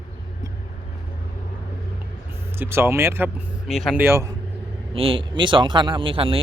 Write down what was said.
12 เมตรครับ มีคันเดียว มีสองคันนะครับ มีคันนี้